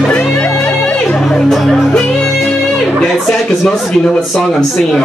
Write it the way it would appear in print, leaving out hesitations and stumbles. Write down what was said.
Yeah, it's sad because most of you know what song I'm singing.